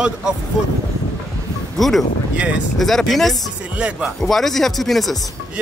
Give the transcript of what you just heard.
God of Voodoo. Voodoo? Yes. Is that a penis? It's a Legba. Why does he have two penises?